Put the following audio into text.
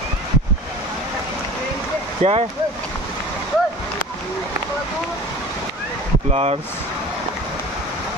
क्या है? फ्लावर्स।